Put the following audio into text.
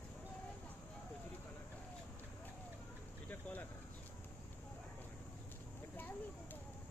কচুরি পানা গাছ, এটা কলা গাছ, কলা গাছ।